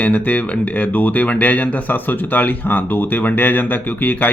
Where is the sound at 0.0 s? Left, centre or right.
Left.